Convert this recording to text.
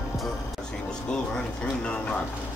I seen with school, I ain't feeling nothing like.